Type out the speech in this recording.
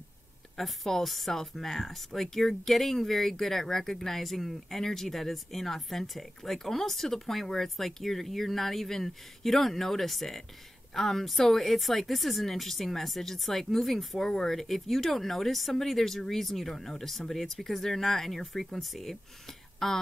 a false self mask. Like, you're getting very good at recognizing energy that is inauthentic, like almost to the point where it's like you're not even, you don't notice it. So it's like, this is an interesting message. It's like moving forward, if you don't notice somebody, there's a reason you don't notice somebody. It's because they're not in your frequency.